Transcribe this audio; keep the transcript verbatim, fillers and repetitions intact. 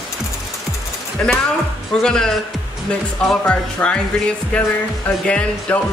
And now we're gonna mix all of our dry ingredients together. Again, don't